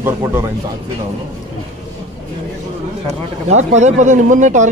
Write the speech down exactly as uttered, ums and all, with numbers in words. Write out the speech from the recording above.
ಬರ್ಕೊಟ್ಟವ್ರ ಇಂಥ ಆಸ್ತಿ ನಾವು. ಯಾಕೆ ಪದೇ ಪದೇ ನಿಮ್ಮನ್ನೇ ಟಾರ್ಗೆಟ್?